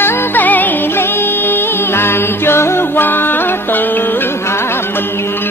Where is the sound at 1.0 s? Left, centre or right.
Left.